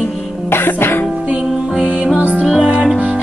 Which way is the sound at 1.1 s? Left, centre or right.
Right.